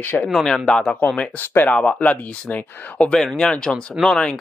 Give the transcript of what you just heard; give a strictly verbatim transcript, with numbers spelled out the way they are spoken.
Non è andata come sperava la Disney, ovvero Indiana Jones non ha